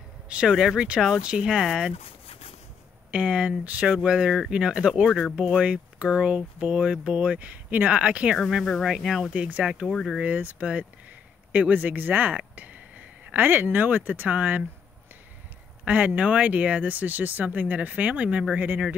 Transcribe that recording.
Showed every child she had and showed whether, you know, the order, boy, girl, boy, boy. You know, I can't remember right now what the exact order is, but it was exact. I didn't know at the time. I had no idea. This is just something that a family member had introduced.